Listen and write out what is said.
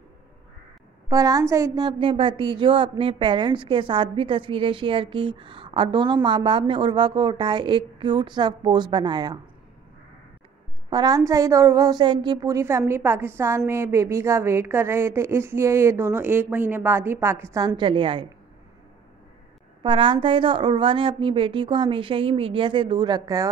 फरहान सईद ने अपने भतीजों, अपने पेरेंट्स के साथ भी तस्वीरें शेयर की और दोनों माँ बाप ने उर्वा को उठाए एक क्यूट सा पोज़ बनाया। फरहान सईद और उर्वा हुसैन की पूरी फैमिली पाकिस्तान में बेबी का वेट कर रहे थे, इसलिए ये दोनों एक महीने बाद ही पाकिस्तान चले आए। फरहान सईद और उर्वा ने अपनी बेटी को हमेशा ही मीडिया से दूर रखा है।